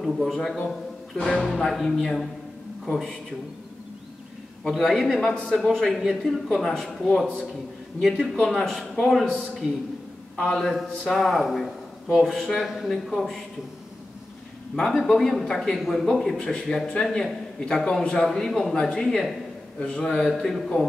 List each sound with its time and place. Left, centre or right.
0.0 s a man's voice: centre
1.7 s a man's voice: centre
4.6 s a man's voice: centre
5.1 s a man's voice: centre
5.6 s a man's voice: centre
9.2 s a man's voice: centre
10.4 s a man's voice: centre
12.6 s a man's voice: centre
15.0 s a man's voice: centre
16.1 s a man's voice: centre